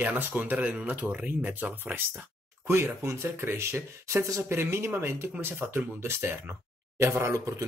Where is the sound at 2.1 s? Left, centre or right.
Right.